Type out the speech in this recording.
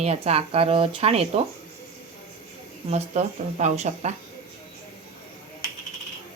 याचा आकार छान येतो मस्त, तुम्ही पाहू शकता.